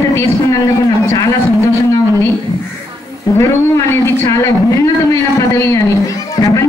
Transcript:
తీసుకున్నందుకు నాకు చాలా సంతోషంగా ఉంది. గురువు అనేది చాలా ఉన్నతమైన పదవి అని ప్రపంచ.